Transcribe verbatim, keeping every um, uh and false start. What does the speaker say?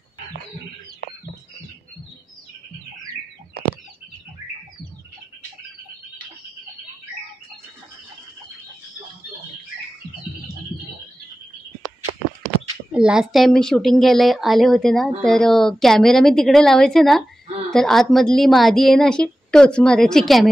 Last time मी shooting घ्यायला आले होते ना, तर कॅमेरा मी तिकडे लावायचे ना, तर आतमधली मादी आहे ना अशी टोच मारायची कॅमेरा.